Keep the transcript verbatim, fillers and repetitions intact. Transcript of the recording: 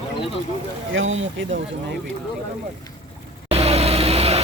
એ હું મૂકી દઉં છું, નહીં પીધું.